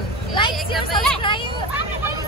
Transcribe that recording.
Like, share, subscribe.